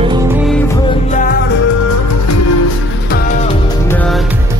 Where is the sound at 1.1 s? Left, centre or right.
Centre.